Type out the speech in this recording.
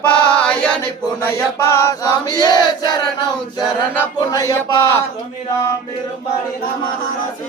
అయ్యని పునయ్యప్ప స్వామియే శరణం శరణ పునయ్యప్ప.